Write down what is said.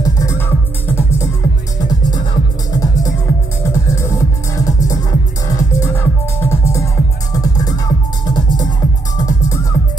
(no speech)